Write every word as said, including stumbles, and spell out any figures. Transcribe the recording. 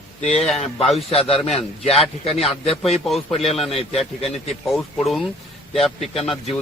ते बावीसच्या दरम्यान ज्या ठिकाणी अद्यापही पाऊस पडलेला नाही, त्या ठिकाणी ते पाऊस पडून त्या पिकांना जीव.